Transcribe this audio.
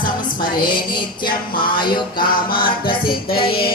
సంస్మరే నిత్యం ఆయు కామార్థ సిద్ధయే.